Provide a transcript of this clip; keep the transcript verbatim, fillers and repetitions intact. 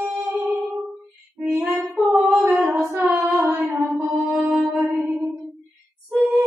Wie ein Vogel aus seiner Freud.